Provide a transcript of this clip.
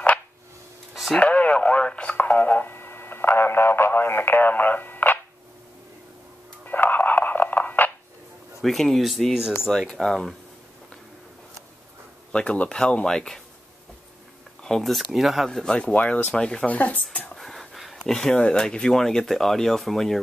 See? Hey, it works. Cool. I am now behind the camera. We can use these as like a lapel mic. Hold this, you know how like wireless microphone? That's dumb. You know, like if you want to get the audio from when you're